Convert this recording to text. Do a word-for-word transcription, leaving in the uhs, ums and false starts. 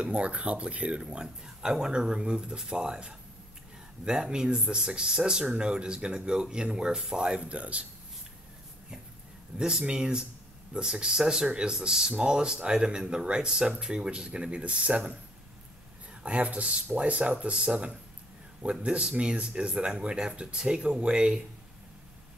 More complicated one. I want to remove the five. That means the successor node is going to go in where five does. This means the successor is the smallest item in the right subtree, which is going to be the seven. I have to splice out the seven. What this means is that I'm going to have to take away